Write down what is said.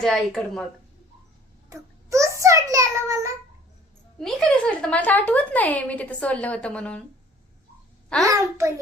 आईकड मग. तूच सोडलेलं मला. मी कधी सोडलं? मला तर आठवत नाही मी तिथे सोडलं होतं म्हणून. आ? लहानपणी.